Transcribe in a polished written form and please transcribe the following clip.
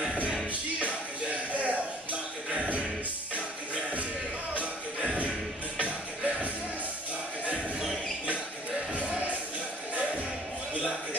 Lock it down, lock it down, lock it down, lock it down, lock it down, lock it down, we lock it down, lock it down, we lock it.